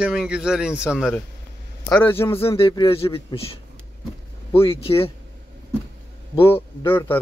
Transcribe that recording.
Ülkemin güzel insanları. Aracımızın debriyajı bitmiş. Bu 2, bu 4.